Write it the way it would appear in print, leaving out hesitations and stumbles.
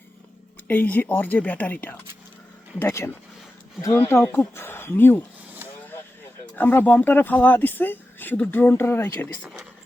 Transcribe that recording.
এই যে ওর যে ব্যাটারিটা দেখেন, ড্রোনটাও খুব নিউ। আমরা বমটারে ফালা দিছি, শুধু ড্রোনটারে রেখে দিছি।